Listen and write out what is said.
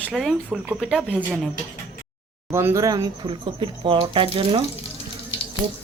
মশলা দিয়ে আমি ফুলকপিটা ভেজে নেব। বন্ধুরা, আমি ফুলকপির পরোটার জন্য পুর।